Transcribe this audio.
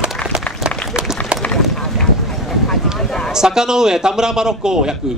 坂上田村麻呂公役。